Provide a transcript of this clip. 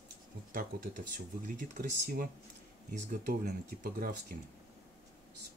Вот так вот это все выглядит красиво. Изготовлено типографским.